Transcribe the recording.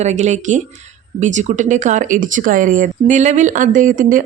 പിറകിലേക്ക് ബിജുക്കുട്ടന്റെ car ഇടിച്ചു കയറിയത്. നിലവിൽ അദ്ദേഹത്തിന്റെ